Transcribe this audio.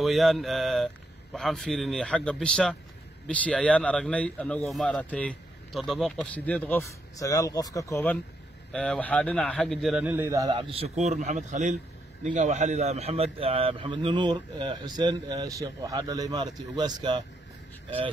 Weeyaan waxaan fiirinay xagga bisha, bishii ayaan aragnay annagoo maaragtay toddoba qof, siddeed qof, sagaal qof ka kooban. Waxaa dhinaca xagga jira nin la yidhaahda Cabdishakuur Maxamed Khaliil. Ninkan waxaa la yidhahda Maxamed Nuur Xuseen Sheekh. Waxaa dhalay maaragtay ugaaska.